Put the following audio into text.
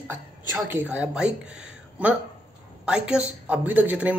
अच्छा केक आया भाई। मतलब I guess अभी तक जितने।